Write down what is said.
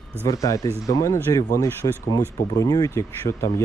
Звертайтесь до менеджерів, вони щось комусь побронюють, якщо там є.